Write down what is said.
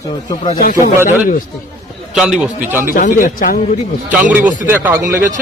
চোপড়াঝাড়ে চান্দি বস্তিতে চাঙ্গুরি বস্তিতে একটা আগুন লেগেছে।